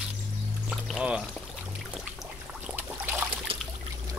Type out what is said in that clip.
Ó.